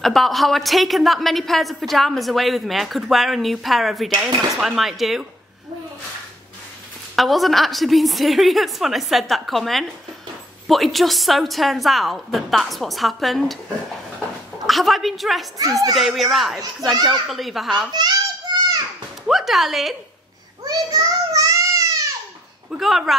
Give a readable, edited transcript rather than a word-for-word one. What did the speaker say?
About how I'd taken that many pairs of pyjamas away with me, I could wear a new pair every day, and that's what I might do. I wasn't actually being serious when I said that comment, but it just so turns out that that's what's happened. Have I been dressed since the day we arrived? Because I don't believe I have. What, darling? We go ride. We go a